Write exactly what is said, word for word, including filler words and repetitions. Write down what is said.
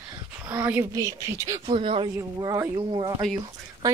Where are you, Baby Peach? Where are you? Where are you? Where are you? I